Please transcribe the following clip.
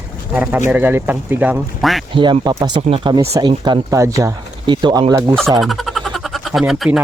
Para kami regali pang tigang. Yan, papasok na kami sa Encantadia. Ito ang Lagusan. Kami ang.